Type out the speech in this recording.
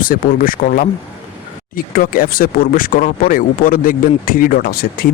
অ্যাপসে প্রবেশ করলাম। টিকটক অ্যাপসে প্রবেশ করার পরে উপরে দেখবেন থ্রি ডট আছে। থ্রি